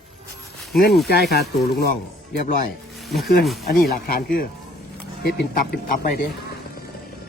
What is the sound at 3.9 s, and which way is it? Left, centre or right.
Speech, left.